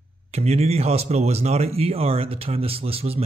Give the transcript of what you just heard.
Community Hospital was not an ER at the time this list was made.